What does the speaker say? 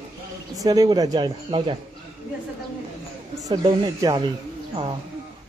ဆရာလေးဝတ်တာကြာပြီလား။လောက်ကြာ13နှစ်ကြာပြီ။အော်။